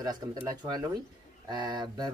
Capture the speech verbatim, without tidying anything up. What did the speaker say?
አስቀምጥላችኋለሁኝ።